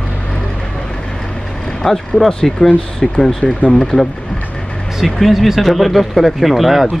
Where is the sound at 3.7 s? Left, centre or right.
Left.